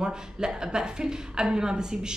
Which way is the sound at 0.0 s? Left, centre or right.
Right.